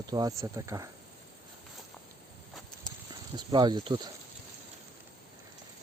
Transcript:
Ситуація така. Насправді тут.